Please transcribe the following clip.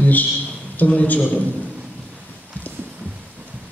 Вірш "Темний чорний".